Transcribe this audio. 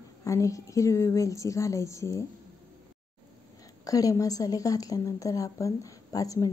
आणि हिरवी वेलची घालायची आहे. खडे मसाले घातल्यानंतर आपण 5 मिनिट.